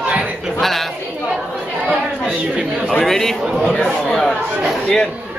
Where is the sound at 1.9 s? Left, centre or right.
Centre.